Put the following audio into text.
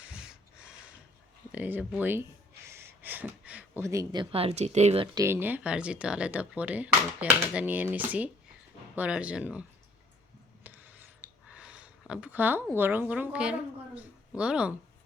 এই যে বই ওদিক দিয়ে ফার্জিতে এবার টেনে ফার্জি তো আলাদা পরে ওকে আলাদা নিয়ে নিছি পড়ার জন্য। আব্বু খাও, গরম গরম খেয়ে গরম।